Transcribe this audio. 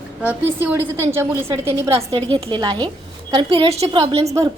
PCODचं त्यांच्या मुलीसाठी त्यांनी ब्रासलेट घेतलेलं आहे, कारण पिरियड्सचे प्रॉब्लेम्स भरपूर.